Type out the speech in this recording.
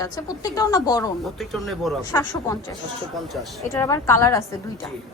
আছে প্রত্যেকটা ওড়না বড় ওড়না। প্রত্যেকটা ওড়নাই বড় আপু। 750। 750। এটার আবার কালার আছে দুইটা।